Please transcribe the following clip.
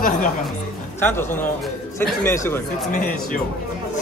ちゃんとその説明してくれ。説明しよう。